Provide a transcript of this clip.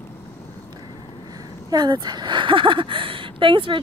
Yeah, that's it. Thanks for